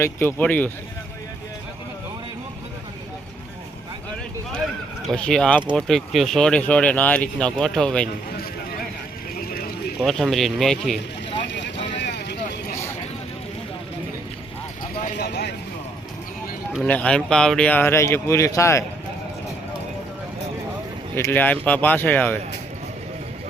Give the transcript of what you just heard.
પોટક્યું પડ્યું છે. પછી આ પોટક્યું સોડે સોડે આ રીતના ગોઠવવાની કોથમરી ને મેથી. અને આમ પાવડી આ હરાજી પૂરી થાય એટલે આમ પાછળ આવે.